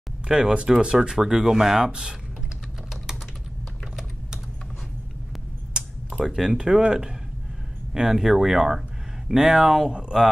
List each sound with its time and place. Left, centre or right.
0.3 s speech: centre
6.1 s speech: centre